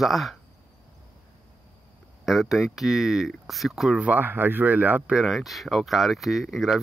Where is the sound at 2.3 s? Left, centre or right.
Centre.